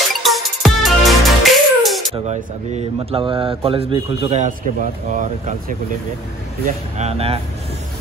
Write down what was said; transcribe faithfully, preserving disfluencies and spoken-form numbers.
तो गाइस अभी मतलब कॉलेज भी खुल चुका है आज के बाद और कल से खुलेंगे, ठीक है। नया।